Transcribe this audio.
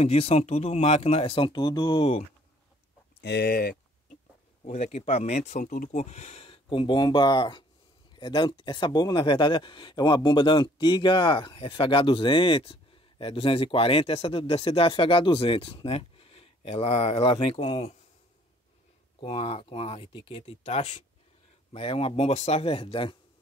Em dia são tudo máquina, são tudo os equipamentos são tudo com bomba. Essa bomba na verdade é uma bomba da antiga FH200, 240, essa deve ser da FH200, né? Ela vem com a etiqueta Hitachi, mas é uma bomba Saverdan.